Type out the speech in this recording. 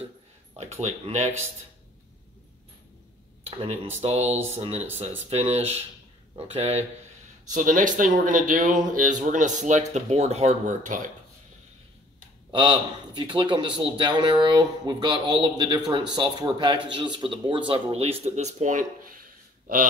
I click next, and it installs, and then it says finish. Okay. So the next thing we're going to do is we're going to select the board hardware type. If you click on this little down arrow, we've got all of the different software packages for the boards I've released at this point.